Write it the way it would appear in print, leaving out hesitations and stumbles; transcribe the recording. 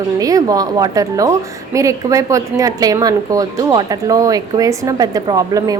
వాటర్లో. మీరు ఎక్కువైపోతుంది అట్లా ఏమీ అనుకోవద్దు. వాటర్లో ఎక్కువ వేసినా పెద్ద ప్రాబ్లం ఏమి.